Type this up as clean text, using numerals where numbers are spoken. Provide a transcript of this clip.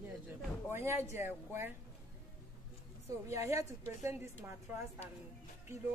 Onyejekwe. So we are here to present this mattress and pillow.